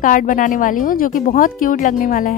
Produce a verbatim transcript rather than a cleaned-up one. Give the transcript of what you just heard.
Card बनाने वाली हूँ जो कि बहुत क्यूट लगने वाला है।